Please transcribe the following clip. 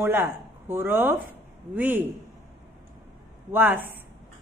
Mula huruf W. Was.